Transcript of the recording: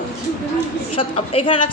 এখানে।